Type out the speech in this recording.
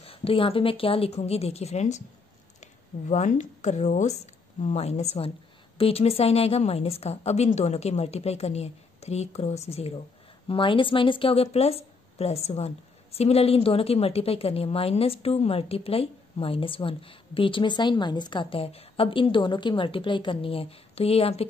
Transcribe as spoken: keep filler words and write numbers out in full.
तो यहाँ पे मैं क्या लिखूंगी, देखिए friends, one cross minus one, बीच में साइन आएगा माइनस का। अब इन दोनों की मल्टीप्लाई करनी है, three cross zero, minus minus क्या हो गया, plus plus one. Similarly इन दोनों की मल्टीप्लाई करनी है, minus two multiply minus one, बीच में साइन माइनस का आता है। अब इन दोनों की मल्टीप्लाई करनी है, तो ये यहाँ पे।